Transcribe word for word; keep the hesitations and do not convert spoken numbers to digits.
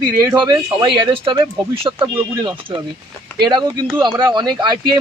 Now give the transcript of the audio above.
Red হবে, সবাই arrest হবে, ভবিষ্যৎটা পুরোপুরি নষ্ট হবে। এর আগেও কিন্তু আমরা অনেক আরটিআই।